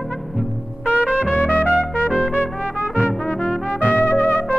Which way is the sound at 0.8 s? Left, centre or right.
Right.